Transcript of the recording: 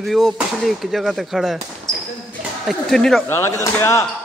وی اوہ پچھلی اک جگہ تے کھڑا اے۔ ایتھے نہیں۔ رانا کدھر گیا؟